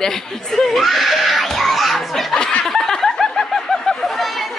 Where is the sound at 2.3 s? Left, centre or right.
Left.